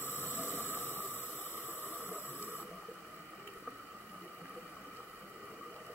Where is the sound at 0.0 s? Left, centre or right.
Left.